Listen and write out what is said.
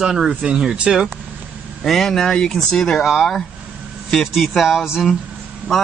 Sunroof in here too. And now you can see there are 50,000 miles.